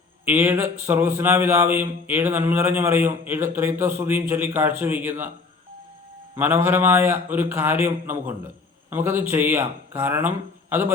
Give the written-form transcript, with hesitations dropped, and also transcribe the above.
7 സർവസ്നാപിതാവയും 7 നന്മ നിറഞ്ഞ മറിയവും 7 ത്രിത്വസ്തുതിയും ചൊല്ലി കാഴ്ചവെക്കുന്ന മനോഹരമായ ഒരു കാര്യം നമുക്കുണ്ട്. നമുക്കത് ചെയ്യാം. കാരണം അത്.